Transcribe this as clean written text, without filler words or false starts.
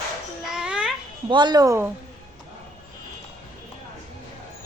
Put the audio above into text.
না। বলো।